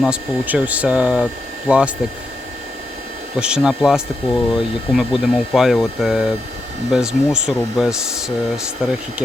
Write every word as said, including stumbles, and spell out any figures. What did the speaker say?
У нас получився пластик, площина пластику, яку ми будемо впаювати без мусору, без старих якихось.